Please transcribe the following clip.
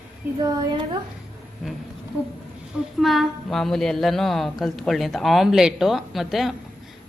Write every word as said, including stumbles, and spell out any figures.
ಇದು ಏನದು? ಹ್ಞೂ. ಉಪ್ ಉಪ್ಮಾ. ಮಾಮೂಲಿ ಎಲ್ಲನೂ ಕಲ್ತ್ಕೊಳ್ಳಿ ಅಂತ. ಆಮ್ಲೆಟು ಮತ್ತು.